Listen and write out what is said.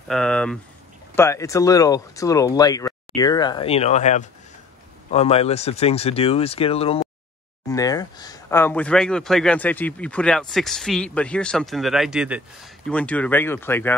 But it's a little light right here. You know, I have on my list of things to do is get a little more in there. With regular playground safety, you put it out 6 feet, but here's something that I did that you wouldn't do at a regular playground.